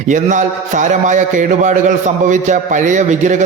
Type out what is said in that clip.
എന്നാൽ സാരമായ കേടുപാടുകൾ സംഭവിച്ച പഴയ വിഗ്രഹ.